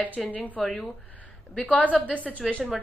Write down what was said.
Changing for you because of this situation.